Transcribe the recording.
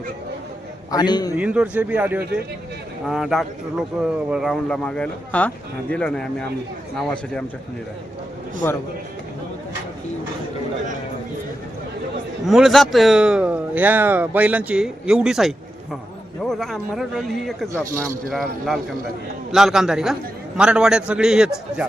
आणि इंदोरचे बी आले होते डॉक्टर लोक राऊंडला मागायला. दिलं नाही आम्ही, नावासाठी आमच्या दिलं आहे. बरोबर. मूळ जात ह्या बैलांची एवढीच आहे? हां, हो, मराठवाडी ही एकच जात ना आमची, लाल कंधारी. लाल कंधारी का? मराठवाड्यात सगळी हेच. जात.